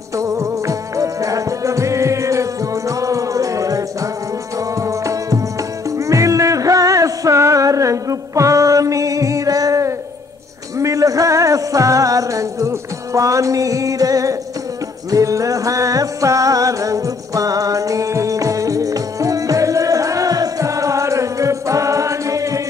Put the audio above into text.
तो। कहत कबीर सुनो रे संतो। मिल है सारंग पानी रे, मिल है सारंग पानी रे, मिल है सारंग पानी रे। मिल है सारंग पानी।